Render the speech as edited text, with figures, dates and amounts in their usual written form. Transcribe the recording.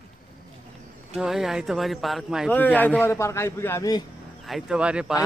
है आइतबारे पार्कमा आइपुग्यो। आइतबारे पार्क आइपुग्यो हामी। आइतबारे पार्क।